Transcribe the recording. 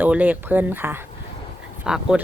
ตัวเลขเพิ่นค่ะ ฝากกด